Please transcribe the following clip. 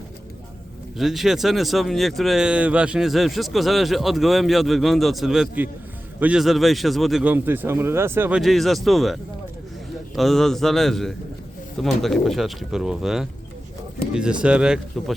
Że dzisiaj ceny są niektóre właśnie, wszystko zależy od gołębia, od wyglądu, od sylwetki. Będzie za 20 zł gołąb tej samej rasy, a będzie i za stówę. To zależy. Tu mam takie pasiaczki perłowe. Widzę serek, tu.